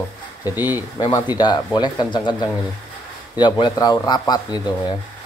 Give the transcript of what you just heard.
Jadi memang tidak boleh kencang-kencang ini, tidak boleh terlalu rapat gitu ya.